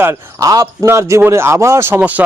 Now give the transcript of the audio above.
আপনার জীবনে আবার সমস্যা।